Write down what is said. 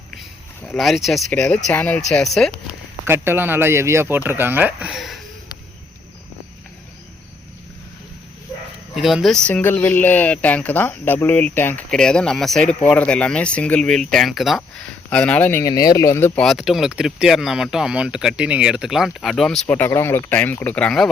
Lorry chase கிடையாது, channel chase. கட்டெல்லாம் நல்லா ஹெவியாக போட்டிருக்காங்க. இது வந்து சிங்கிள் வீல் டேங்க்கு தான், double wheel tank கிடையாது. நம்ம சைடு போடுறது எல்லாமே சிங்கிள் வீல் டேங்க்கு தான். அதனால் நீங்கள் நேரில் வந்து பார்த்துட்டு உங்களுக்கு திருப்தியாக இருந்தால் மட்டும் அமௌண்ட்டு கட்டி நீங்கள் எடுத்துக்கலாம். அட்வான்ஸ் போட்டால் கூட உங்களுக்கு டைம் கொடுக்குறாங்க.